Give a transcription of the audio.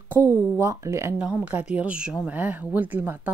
قوة، لأنهم غادي يرجعوا معاه ولد المعطاوي.